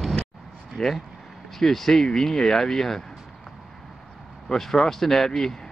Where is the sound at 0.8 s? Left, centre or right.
Centre.